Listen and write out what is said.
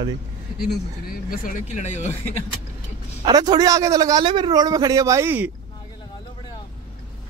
इन्हों सोच रहे बस वाले की लड़ाई हो गई। अरे थोड़ी आगे तो लगा ले, मेरी रोड में खड़ी है भाई। आगे लगा लो बड़े आप।